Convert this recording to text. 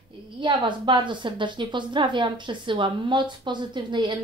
Ja Was bardzo serdecznie pozdrawiam, przesyłam moc pozytywnej energii.